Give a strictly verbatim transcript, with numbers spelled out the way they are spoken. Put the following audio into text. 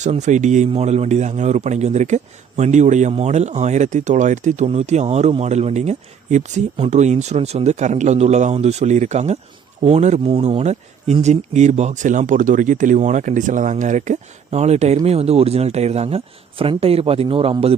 One five DI model வண்டி தாங்க விற்பனைக்கு வந்திருக்கு. வண்டியுடைய மாடல் ஆயிரத்தி தொள்ளாயிரத்தி தொண்ணூற்றி ஆறு மாடல் வண்டிங்க. எஃப்சி மற்றும் இன்சூரன்ஸ் வந்து கரண்ட்டில் வந்து உள்ளதாக வந்து சொல்லியிருக்காங்க. ஓனர் மூணு owner. Engine, gear box எல்லாம் பொறுத்த வரைக்கும் தெளிவான கண்டிஷனில் தாங்க இருக்குது. நாலு டயருமே வந்து ஒரிஜினல் டயர் தாங்க. ஃப்ரண்ட் டயர் பார்த்தீங்கன்னா ஒரு ஐம்பது.